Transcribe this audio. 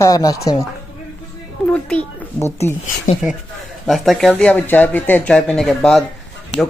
नाश्ते में बूती बूती। नाश्ता कर दिया, अभी चाय पीते हैं। चाय पीने के बाद जो।